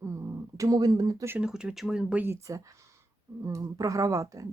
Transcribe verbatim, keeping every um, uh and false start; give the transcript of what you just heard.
М, Чому він не то, що не хоче, чому він боїться м, програвати?